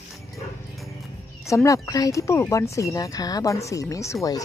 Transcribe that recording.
สำหรับใครที่ปลูกบอนสีนะคะ บอนสีไม่สวย